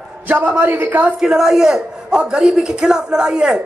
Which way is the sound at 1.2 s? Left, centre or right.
Centre.